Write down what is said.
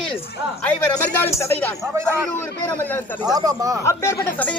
ஐவர் அமர்ந்தாலும் சபைதான், 500 பேர் அமர்ந்தாலும் சபைதான். ஆமாம்மா. அப்பேற்பட்ட சபையில்.